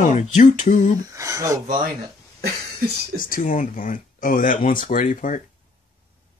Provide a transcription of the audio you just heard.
On YouTube. No, Vine it. It's too long to Vine. Oh, that one squirty part?